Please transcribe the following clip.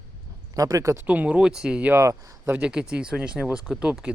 Наприклад, в тому році я завдяки цій сонячній воскотопці.